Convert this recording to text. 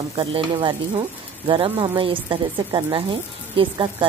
कर लेने वाली हूँ। गरम हमें इस तरह से करना है कि इसका।